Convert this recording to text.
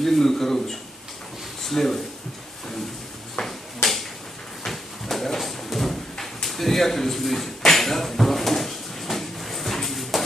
Длинную коробочку. С левой стороны. Раз, два. Теперь якорь, смотрите. Раз, два.